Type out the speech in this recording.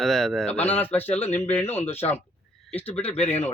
ಅದೇ ಅದೇ ಅದೇ ಬನಾನಾ ಸ್ಪೆಷಲ್, ನಿಂಬೆ ಹಣ್ಣು, ಒಂದು ಶಾಂಪು, ಇಷ್ಟು ಬಿಟ್ಟರೆ ಬೇರೆ ಏನು.